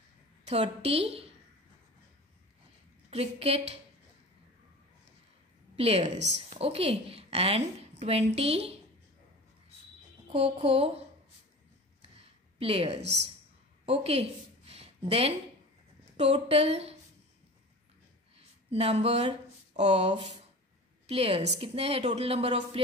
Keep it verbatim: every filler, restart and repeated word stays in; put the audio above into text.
Thirty cricket players, okay, and twenty kho kho players. Okay, then total number of players कितने हैं? Total number of players.